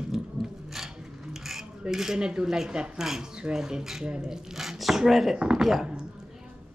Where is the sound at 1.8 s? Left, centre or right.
Centre.